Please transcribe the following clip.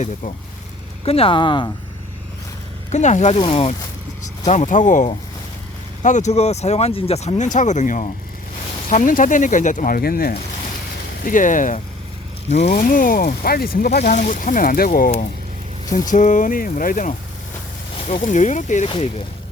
돼 또. 그냥 해가지고는 잘 못하고, 나도 저거 사용한 지 이제 3년 차거든요. 3년 차 되니까 이제 좀 알겠네. 이게 너무 빨리 성급하게 하면 안 되고, 천천히 뭐라 해야 되노, 조금 여유롭게 이렇게 해야 돼.